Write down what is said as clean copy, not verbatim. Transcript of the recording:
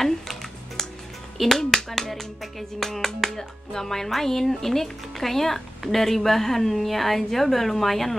Ini bukan dari packaging yang nggak main-main. Ini kayaknya dari bahannya aja udah lumayan.